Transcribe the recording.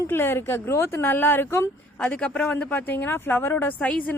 இருக்க க்ரோத் நல்லா இருக்கும். அதுக்கப்புறம் வந்து பார்த்தீங்கன்னா ஃப்ளவரோட சைஸ்.